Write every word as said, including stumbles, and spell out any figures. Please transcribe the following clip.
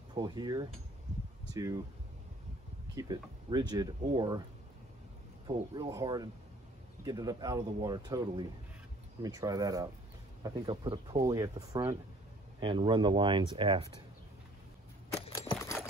Pull here to keep it rigid, or pull real hard and get it up out of the water totally. Let me try that out. I think I'll put a pulley at the front and run the lines aft.